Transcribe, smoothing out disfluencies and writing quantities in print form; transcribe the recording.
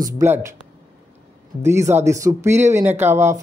Blood. These are the superior vena cava.